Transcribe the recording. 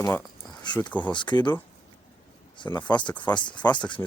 Швидкого скиду. Це на Fastex.